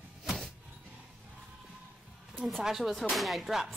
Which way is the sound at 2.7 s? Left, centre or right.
Centre.